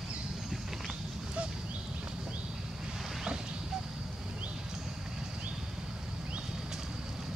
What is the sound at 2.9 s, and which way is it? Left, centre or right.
Boat, centre.